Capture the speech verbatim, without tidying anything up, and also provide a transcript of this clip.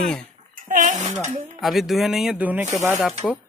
नहीं है, अभी दुहे नहीं है, दुहने के बाद आपको।